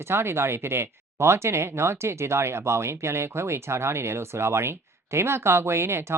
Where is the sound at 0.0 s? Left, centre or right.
Right.